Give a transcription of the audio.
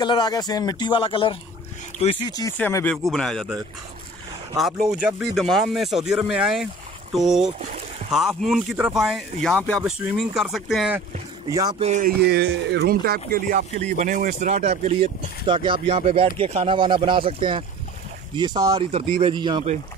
Colour आ गया, same मिट्टी वाला कलर। तो इसी चीज़ से हमें बेवकूफ़ बनाया जाता है। आप लोग जब भी दमाम में सऊदी अरब में आएँ तो हाफ मून की तरफ आएँ, यहाँ पे आप स्विमिंग कर सकते हैं। यहाँ पे ये रूम टाइप के लिए आपके लिए बने हुए हैं, इस तरह टाइप के लिए, ताकि आप यहाँ पे बैठ के खाना वाना बना सकते हैं। ये सारी तरतीब है जी यहाँ पे।